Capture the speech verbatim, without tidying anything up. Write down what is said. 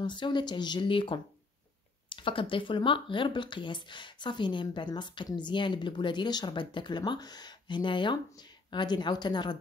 ولا تعجل ليكم، فكتضيفوا الماء غير بالقياس. صافي هنا من بعد ما سقيت مزيان البلبوله ديالي شربت داك الماء، هنايا غادي نعاود أنا نرد.